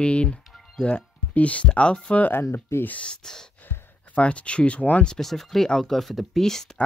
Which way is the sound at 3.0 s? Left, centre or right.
Centre.